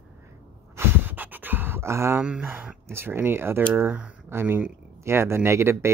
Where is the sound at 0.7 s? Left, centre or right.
Right.